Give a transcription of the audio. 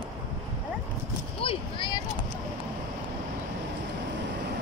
Uy! Ay, ano?